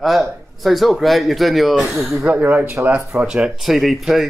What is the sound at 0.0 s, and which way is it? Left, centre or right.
Speech, centre.